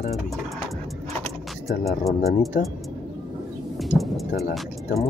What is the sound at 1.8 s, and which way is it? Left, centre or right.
Speech, centre.